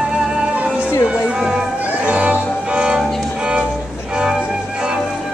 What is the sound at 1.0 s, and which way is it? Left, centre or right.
Music, centre.